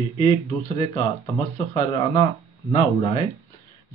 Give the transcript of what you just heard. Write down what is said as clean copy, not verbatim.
एक दूसरे का तमस्खुराना न उड़ाएं।